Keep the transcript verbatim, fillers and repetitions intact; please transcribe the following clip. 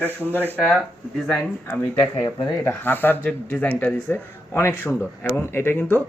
এটা সুন্দর একটা ডিজাইন আমি দেখাই আপনাদের। এটা হাতার যে ডিজাইনটা দিছে অনেক সুন্দর, এবং এটা কিন্তু।